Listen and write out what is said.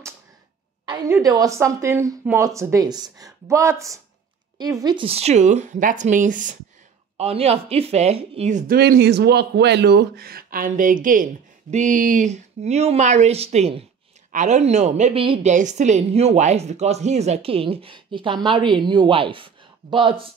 I knew there was something more to this. But if it is true, that means Ooni of Ife is doing his work well. Oh. And again, the new marriage thing, I don't know. Maybe there is still a new wife because he is a king. He can marry a new wife. But